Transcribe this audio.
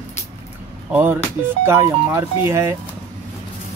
और इसका MRP है।